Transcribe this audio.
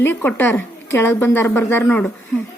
ಕೊಟ್ಟಾರ, ಕೆಳಗ್ ಬಂದಾರ ಬರ್ದಾರ ನೋಡು.